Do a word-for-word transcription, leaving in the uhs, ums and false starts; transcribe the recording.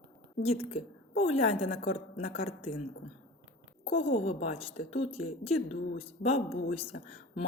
Дітки, погляньте на, кар- на картинку. Кого ви бачите? Тут є дідусь, бабуся,